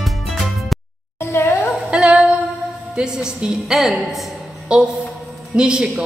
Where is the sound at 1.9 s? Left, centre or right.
Centre.